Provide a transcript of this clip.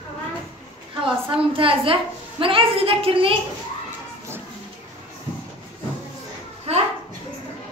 خواصها ممتازة. من عايز يذكرني؟ ها؟